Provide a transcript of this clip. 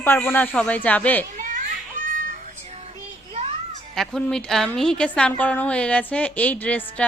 পারবো না, সবাই যাবে। এখন মিহিকে স্নান করানো হয়ে গেছে। এই ড্রেসটা।